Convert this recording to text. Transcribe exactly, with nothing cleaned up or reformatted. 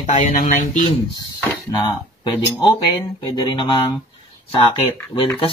Tayo ng nineteens na pwedeng open, pwede rin namang socket. Well, kasi